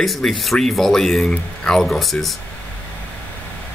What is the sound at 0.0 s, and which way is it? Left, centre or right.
Speech, centre.